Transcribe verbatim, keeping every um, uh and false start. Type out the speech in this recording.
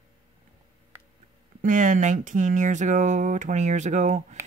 eh, nineteen years ago, twenty years ago.